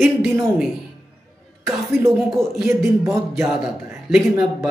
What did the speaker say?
इन दिनों में काफ़ी लोगों को ये दिन बहुत याद आता है, लेकिन मैं।